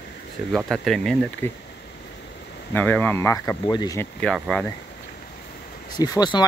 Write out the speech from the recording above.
O celular tá tremendo, né? Porque não é uma marca boa de gente gravar, né? Se fosse um